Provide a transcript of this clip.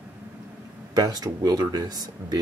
Best wilderness.